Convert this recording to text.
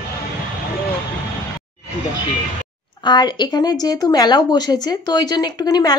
আর এখানে যেহেতু মেলাও বসেছে, তো ওই জন্য একটুখানি মেলা।